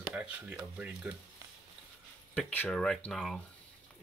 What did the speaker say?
Actually a very good picture right now.